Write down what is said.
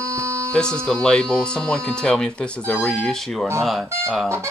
This is the label. Someone can tell me if this is a reissue or not.